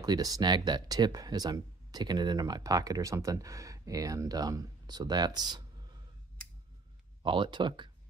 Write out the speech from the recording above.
To snag that tip as I'm taking it into my pocket or something. And so that's all it took.